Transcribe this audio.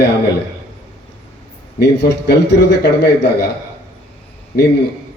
ಆಮೇಲೆ ನೀನು ಫಸ್ಟ್ ಕಲ್ತಿರೋದೇ ಕಡಿಮೆ ಇದ್ದಾಗ ನೀನು.